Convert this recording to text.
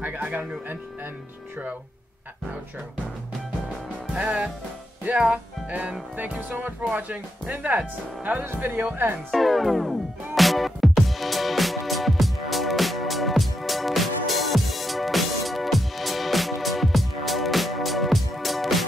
I got a new outro. Yeah, and thank you so much for watching, and that's how this video ends.